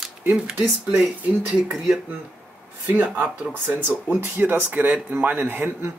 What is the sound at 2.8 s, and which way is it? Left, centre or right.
Speech, right.